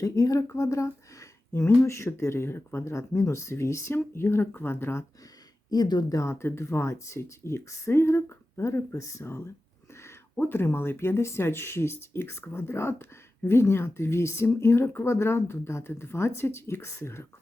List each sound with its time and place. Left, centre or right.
0.0 s speech: left
5.7 s speech: left
6.1 s speech: left
6.4 s speech: left